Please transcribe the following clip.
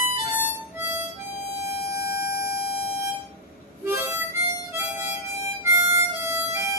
(no speech)